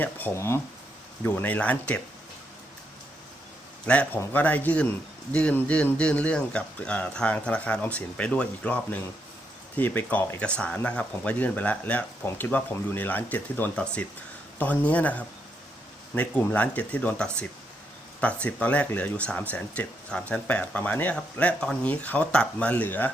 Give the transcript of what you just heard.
ผม อยู่ใน1.7 ล้าน และผมก็ได้ยื่นเรื่องกับทางธนาคารออมสินไปด้วยอีกรอบหนึ่ง ที่ไปกรอกเอกสารนะครับ ผมก็ยื่นไปแล้ว และผมคิดว่าผมอยู่ใน1.7 ล้านที่โดนตัดสิทธิ์ ตอนนี้นะครับ ในกลุ่ม1.7 ล้านที่โดนตัดสิทธิ์ ตัดสิทธิ์ตอนแรกเหลืออยู่370,000 380,000ประมาณนี้ครับ และตอนนี้เขาตัดมาเหลือ